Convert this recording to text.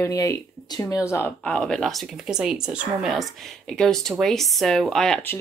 Only ate 2 meals out of it last week, and because I eat such small meals, it goes to waste. So I actually